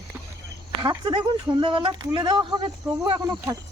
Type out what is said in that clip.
খাচ্ছে দেখুন, সন্ধ্যাবেলা তুলে দেওয়া হবে তবু এখনো খাচ্ছে।